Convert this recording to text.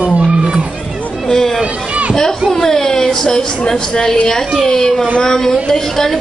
Έχουμε σόι στην Αυστραλία και η μαμά μου το έχει κάνει.